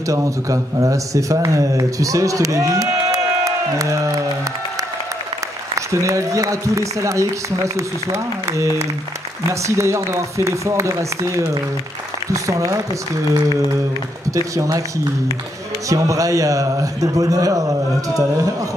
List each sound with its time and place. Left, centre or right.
0.1 s speech: right
5.8 s a man's voice: right
15.9 s a man's voice: right